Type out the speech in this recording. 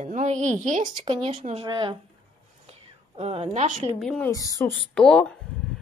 Ну и есть, конечно же, наш любимый Су-100.